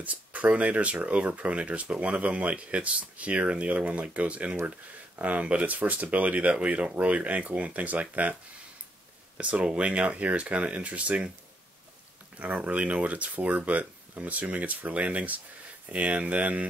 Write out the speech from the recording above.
It's pronators or overpronators, but one of them like hits here and the other one like goes inward. But it's for stability, that way you don't roll your ankle and things like that. This little wing out here is kind of interesting. I don't really know what it's for, but I'm assuming it's for landings. And then